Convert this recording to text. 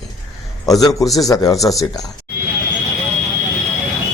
અઝર કુર્સી સાથે હર્ષદ સેટા.